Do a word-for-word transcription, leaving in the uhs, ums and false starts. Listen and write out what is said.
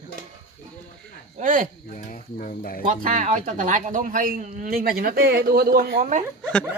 អេ យ៉ាមើលដែរ គាត់ថាឲ្យទៅតឡាចម្ដុំហើយនេះមួយចំណិតទេដួដួងមមែន។